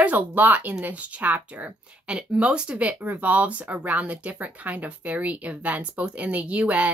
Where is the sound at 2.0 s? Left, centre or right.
Right.